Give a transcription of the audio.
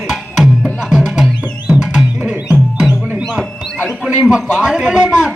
நல்லா இருப்ப. இரு, அதுக்குள்ளேயுமா பார்த்தே. அதுக்குள்ளேயுமா.